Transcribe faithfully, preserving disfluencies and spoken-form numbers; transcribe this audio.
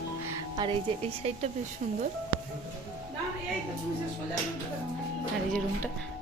আর এই যে এই সাইডটা বেশ সুন্দর। আর এই যে রুমটা।